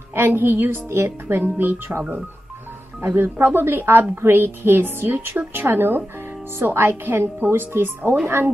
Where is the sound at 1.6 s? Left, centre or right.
Right.